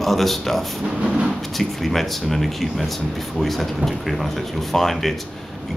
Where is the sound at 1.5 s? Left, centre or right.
Centre.